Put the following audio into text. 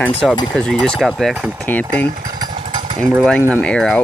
Tents out because we just got back from camping and we're letting them air out.